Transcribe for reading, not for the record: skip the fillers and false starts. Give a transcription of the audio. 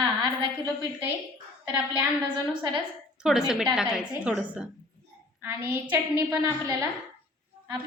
अर्धा किलो पीठ आहे, तर आपल्या अंदाजानुसारच मीठ थोडंसं मीठ टाकायचं. टाकायचंय. थोडंसं. आणि चटणी पण आपल्याला.